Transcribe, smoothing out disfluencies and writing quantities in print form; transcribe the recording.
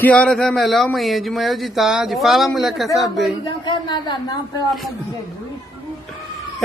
Que horas é melhor amanhã? De manhã ou de tarde? Fala, a mulher quer saber. Não quero nada não, pelo amor de Jesus.